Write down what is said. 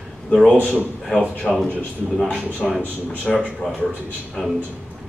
There are also health challenges through the national science and research priorities, and